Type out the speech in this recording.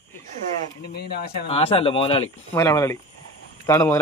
ആശാനല്ല, മുതലാളി. മുതലാളി. ഇതാണ്.